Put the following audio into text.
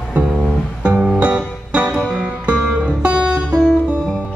(no speech)